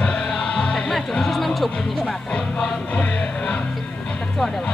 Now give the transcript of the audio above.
Tak Máťo, můžeš mamčou klidně šmátrat. Tak co, Adela?